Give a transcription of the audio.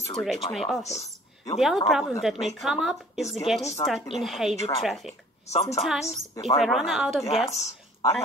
To reach my office. The only problem that may come up is getting stuck in heavy traffic. Sometimes, if I run out of gas, I